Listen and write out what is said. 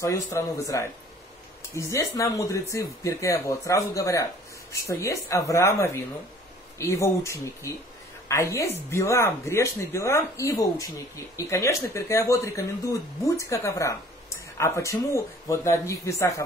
Свою страну в Израиль. И здесь нам мудрецы в Пиркей Авот сразу говорят, что есть Авраам Авину и его ученики, а есть Билам, грешный Билам и его ученики. И, конечно, Пиркей Авот рекомендует: будь как Авраам. А почему вот на одних весах